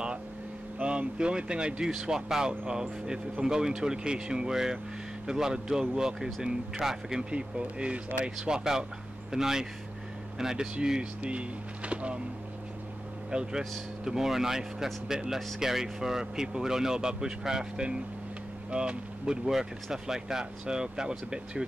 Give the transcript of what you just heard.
The only thing I do swap out of, if I'm going to a location where there's a lot of dog walkers and traffic and people, is I swap out the knife and I just use the Eldris, the Mora knife. That's a bit less scary for people who don't know about bushcraft and woodwork and stuff like that. So that was a bit too